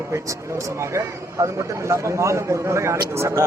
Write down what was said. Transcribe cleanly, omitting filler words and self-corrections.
பயிற்சி இலவசமாக. அது மட்டும் இல்லாமல் மாதம் ஒரு முறை அனைத்து சட்ட